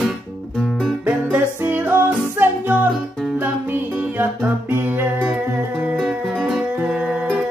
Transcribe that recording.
Bendecido Señor, la mía también.